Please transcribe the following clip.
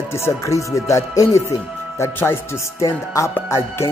Disagrees with that, anything that tries to stand up against.